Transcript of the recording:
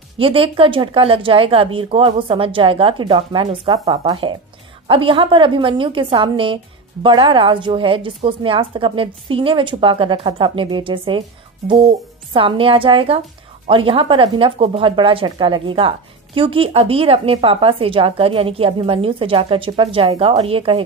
ये देखकर झटका लग जाएगा अबीर को और वो समझ जाएगा कि डॉगमैन उसका पापा है। अब यहाँ पर अभिमन्यु के सामने बड़ा राज जो है, जिसको उसने आज तक अपने सीने में छुपा कर रखा था अपने बेटे से, वो सामने आ जाएगा और यहाँ पर अभिनव को बहुत बड़ा झटका लगेगा, क्योंकि अबीर अपने पापा से जाकर यानी कि अभिमन्यु से जाकर चिपक जाएगा और ये कहेगा।